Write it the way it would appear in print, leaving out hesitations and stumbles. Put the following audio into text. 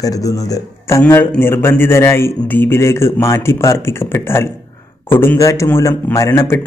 കരുതുന്നത്. തങ്ങൾ നിർബന്ധിതരായി ദ്വീപിലേക്ക് മാറ്റിപ്പാർപ്പിക്കപ്പെട്ടാൽ കൊടുങ്കാറ്റ് മൂലം മരണപ്പെട്ടു.